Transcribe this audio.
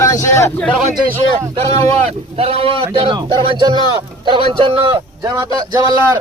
80, 13 85, 13 90, 13 90, 13 95, 13 95. जय माता, जय मल्हार.